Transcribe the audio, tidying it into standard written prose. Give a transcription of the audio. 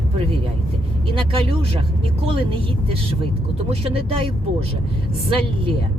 Перевіряйте. І на калюжах ніколи не їдьте швидко, тому що, не дай Боже, заллє.